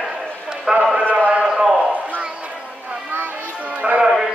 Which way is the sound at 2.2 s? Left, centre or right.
Right.